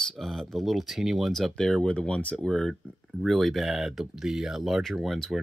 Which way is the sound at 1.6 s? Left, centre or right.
Centre.